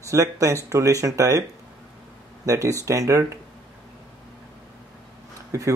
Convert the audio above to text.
Select the installation type, that is standard. If you